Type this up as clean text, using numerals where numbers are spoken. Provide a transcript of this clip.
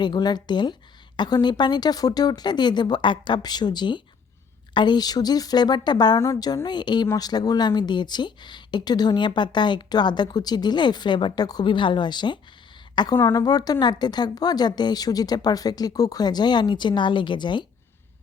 Regular তেল। এখন এই পানিটা ফুটে উঠলে দিয়ে দেবো 1 কাপ সুজি। আর এই সুজির ফ্লেভারটা বাড়ানোর জন্যই এই মশলাগুলো আমি দিয়েছি। একটু ধনিয়া পাতা, একটু আদা কুচি দিলে এই ফ্লেভারটা খুবই ভালো আসে। এখন অনবরত নাড়তে থাকবো যাতে এই সুজিটা পারফেক্টলি কুক হয়ে যায় আর নিচে না লেগে যায়।